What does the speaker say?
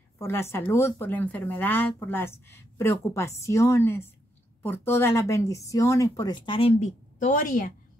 Por la salud, por la enfermedad, por las preocupaciones, por todas las bendiciones, por estar en victoria.